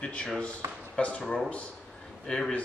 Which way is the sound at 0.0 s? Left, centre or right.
Centre.